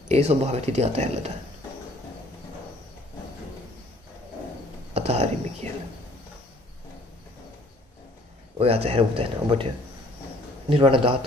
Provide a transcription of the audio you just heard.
ඒ ස්වභාවයත් ඉතින් අතහැරලා දාන්න. අතහරිමි කියලා. ඔය අතහැරපු තැන ඔබට නිර්වාණ ධාතුව.